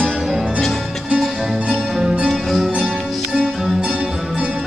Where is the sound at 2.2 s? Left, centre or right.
Centre.